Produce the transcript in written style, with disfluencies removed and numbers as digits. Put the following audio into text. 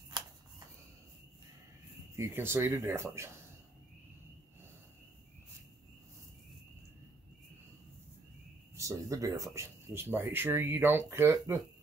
You can see the difference. See the difference. Just make sure you don't cut the